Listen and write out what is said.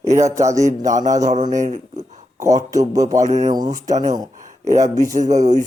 এরা তাদের নানা ধরনের কর্তব্য পালনের অনুষ্ঠানেও এরা বিশেষভাবে ওই।